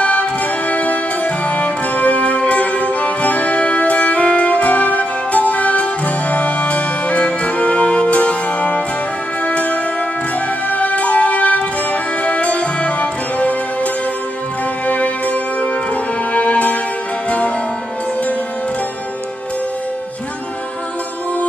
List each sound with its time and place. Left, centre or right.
0.0 s music: left
14.9 s music: left